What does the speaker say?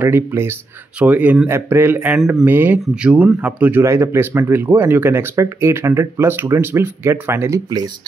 Already placed. So in April and May, June up to July, the placement will go, and you can expect 800 plus students will get finally placed.